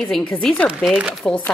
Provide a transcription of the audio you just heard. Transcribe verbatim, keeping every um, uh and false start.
Amazing, 'cause these are big full-size.